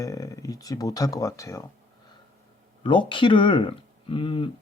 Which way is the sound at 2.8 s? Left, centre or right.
Centre.